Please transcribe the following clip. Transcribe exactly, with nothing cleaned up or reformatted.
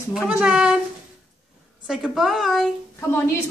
Come on then. Say goodbye. Come on, use